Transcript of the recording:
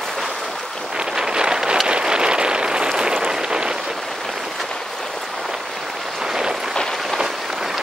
(no speech)